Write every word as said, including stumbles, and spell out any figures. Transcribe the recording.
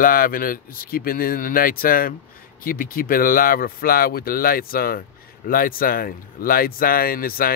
Alive and uh, keeping it in the nighttime. Keep it, keep it alive or fly with the lights on. Lights on. Lights on. It's on.